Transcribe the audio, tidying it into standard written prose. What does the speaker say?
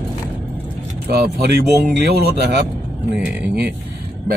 ก็พอดีวงเลี้ยวรถนะครับนี่อย่างนี้